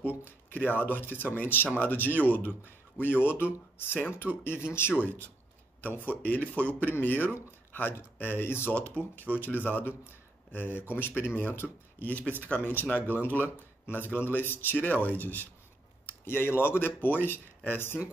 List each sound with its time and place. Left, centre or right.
0.2 s speech: left
5.0 s speech: left
16.1 s speech: left